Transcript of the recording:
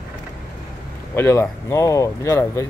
Olha lá, melhor, vai.